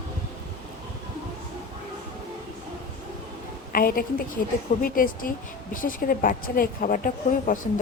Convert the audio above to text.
আর এটা কিন্তু খেতে খুবই টেস্টি, বিশেষ করে বাচ্চারা এই খাবারটা খুবই পছন্দ।